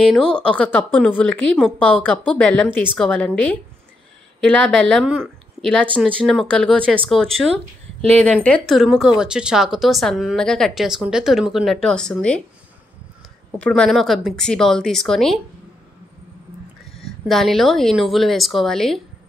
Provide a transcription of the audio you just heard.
నేను ఒక cup నువ్వులకి 3/4 cup బెల్లం తీసుకోవాలండి. ఇలా బెల్లం ఇలా చిన్న చిన్న ముక్కలుగా చేసుకోవచ్చు, లేదంటే తురుముకోవచ్చు. చాకుతో సన్నగా కట్ చేసుకుంటే తురుముకున్నట్టు వస్తుంది. ఇప్పుడు మనం ఒక మిక్సీ బౌల్ తీసుకొని దానిలో ఈ నువ్వులు వేసుకోవాలి.